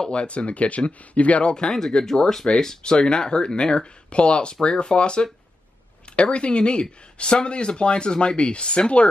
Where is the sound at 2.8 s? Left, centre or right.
Left.